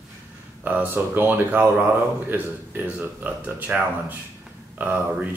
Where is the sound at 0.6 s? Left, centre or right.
Right.